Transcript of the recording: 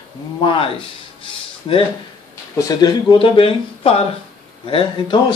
Mas, né, você desligou também, para. Né? Então,